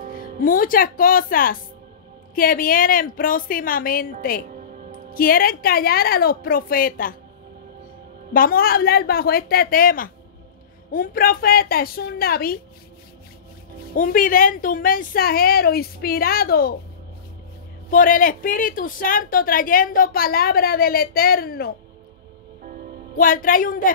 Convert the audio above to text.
Muchas cosas que vienen próximamente. Quieren callar a los profetas. Vamos a hablar bajo este tema. Un profeta es un naví, un vidente, un mensajero inspirado por el Espíritu Santo, trayendo palabra del Eterno, cual trae un